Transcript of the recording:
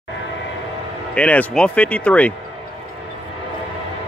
And it's 153.